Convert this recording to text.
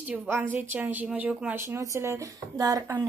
Știu, am 10 ani și mă joc cu mașinuțele, dar în